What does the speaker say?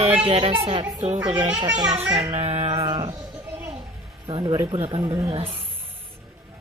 Juara 1 kejuaraan catur nasional tahun 2018.